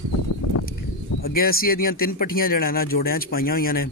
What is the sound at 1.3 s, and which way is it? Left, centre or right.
Speech, left.